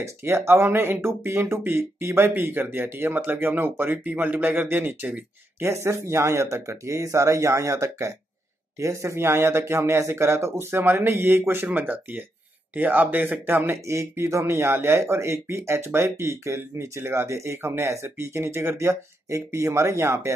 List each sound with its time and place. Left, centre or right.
0.0 s speech: right
5.7 s speech: right